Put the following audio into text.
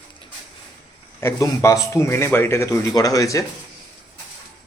একদম বাস্তু মেনে বাড়িটাকে তৈরি করা হয়েছে।